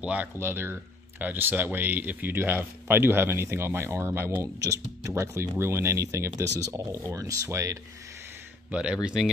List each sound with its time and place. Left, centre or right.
0.0 s speech: right
0.4 s speech: right
1.2 s speech: right
4.4 s speech: right
8.7 s speech: centre